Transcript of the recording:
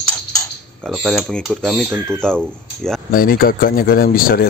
Kalau kalian pengikut kami tentu tahu ya. Nah, ini kakaknya kalian bisa lihat.